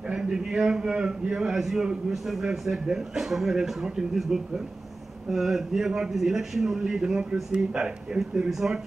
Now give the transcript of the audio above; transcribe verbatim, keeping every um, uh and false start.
And we have, uh, we have, as you yourself have said, uh, somewhere else, not in this book, uh, uh, we have got this election-only democracy Correct, yeah. with the resort.